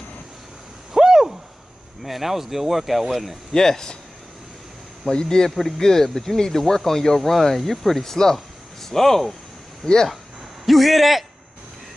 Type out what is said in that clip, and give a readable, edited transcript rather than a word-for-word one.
Whew! Man, that was a good workout, wasn't it? Yes. Well, you did pretty good, but you need to work on your run. You're pretty slow. Slow? Yeah. You hear that?